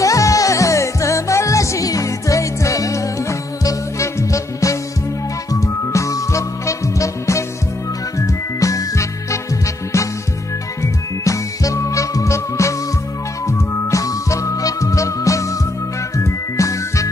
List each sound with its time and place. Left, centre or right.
0.0 s music: left
8.5 s music: left
10.8 s music: left